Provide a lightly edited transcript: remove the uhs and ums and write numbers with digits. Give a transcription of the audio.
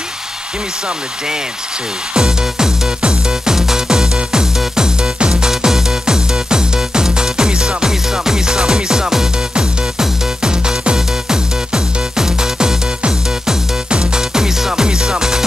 Give me something to dance to. Give me some, give me some, give me some, give me some. Give me some, give me some.